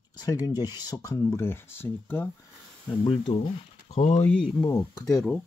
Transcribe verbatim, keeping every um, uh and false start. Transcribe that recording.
살균제 희석한 물에 했으니까 물도 거의 뭐 그대로.